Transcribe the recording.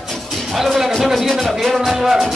Algo con la canción que sigue me la pidieron, ahí va.